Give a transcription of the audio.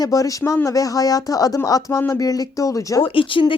Barışmanla ve hayata adım atmanla birlikte olacak. O içinde.